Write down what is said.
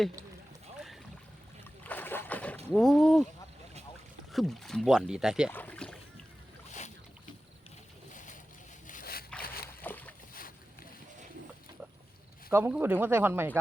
โอ้ คือบ่อนดีตายแท้ ก็มันก็บ่ดึงมาใส่ฮอนไม้